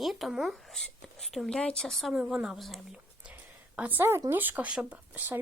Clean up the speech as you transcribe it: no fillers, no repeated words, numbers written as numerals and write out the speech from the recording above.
І тому встромляється саме вона в землю. А це ніжка, щоб.